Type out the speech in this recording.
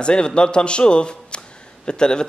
אז איינער וועט נאר טון שוב, וועט ער.